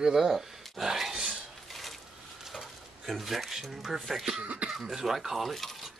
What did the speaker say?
Look at that. Nice. Convection perfection. That's what I call it.